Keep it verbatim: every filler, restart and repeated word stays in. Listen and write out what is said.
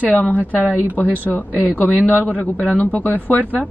Vamos a estar ahí, pues eso, eh, comiendo algo, recuperando un poco de fuerza.